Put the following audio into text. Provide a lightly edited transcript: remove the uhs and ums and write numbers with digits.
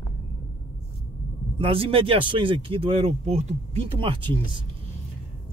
Nas imediações aqui do aeroporto Pinto Martins.